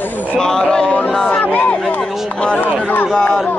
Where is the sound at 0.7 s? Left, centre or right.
Left.